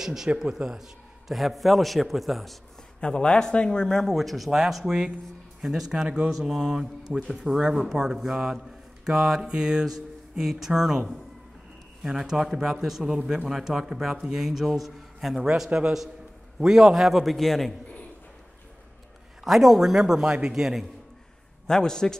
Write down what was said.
Relationship with us, to have fellowship with us. Now, the last thing we remember, which was last week, and this kind of goes along with the forever part of God, God is eternal. And I talked about this a little bit when I talked about the angels and the rest of us. We all have a beginning. I don't remember my beginning. That was 60.